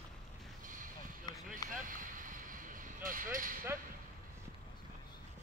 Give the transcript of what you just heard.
Go straight, step. Go straight, step.